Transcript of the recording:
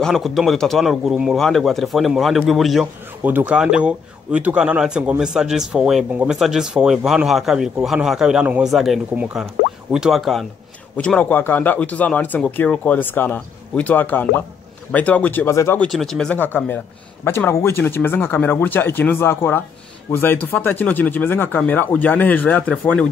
Hano ku tudomo dutatu hano ruguru mu ruhande rwa telefone, mu ruhande rw'iburyo, udukandeho. Uhita ukanda hano handitse ngo "Messages for web", ngo "Messages for web", hano ha kabiri, hano nkoze hagahinduka umukara, uhita uhakanda. Ukimara kuhakanda, uhita uza hano handitse ngo "QR code scanner", uhita uhakanda. Bazahita baguha ikintu kimeze nka kamera. Bakimara kuguha ikintu kimeze nka kamera gutya, ikintu uzakora, uzahita ufata kino kintu kimeze nka kamera ujyane hejuru ya telefone.